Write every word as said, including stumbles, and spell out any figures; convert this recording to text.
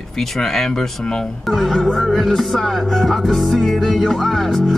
Featuring Amber Simone. When you hurt in the side, I can see it in your eyes.